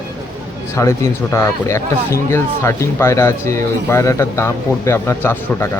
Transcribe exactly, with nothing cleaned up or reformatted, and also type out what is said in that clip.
সাড়ে তিনশো টাকা করে। একটা সিঙ্গেল শার্টিং পায়রা আছে, ওই পায়রাটার দাম পড়বে আপনার চারশো টাকা।